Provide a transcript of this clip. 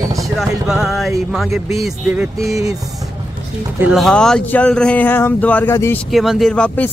राहिल भाई मांगे 20 देवे 30। फिलहाल चल रहे हैं हम द्वारकाधीश के मंदिर वापस।